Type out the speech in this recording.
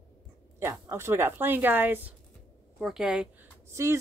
Yeah, oh, so we got Playing Guys, 4K,